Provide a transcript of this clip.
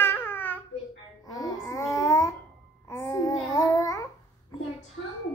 With our nose we smell. With our tongue.